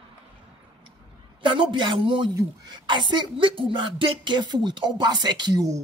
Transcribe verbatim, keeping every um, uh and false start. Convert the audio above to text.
Na no be I warn you. I say make una dey careful with Obaseki o.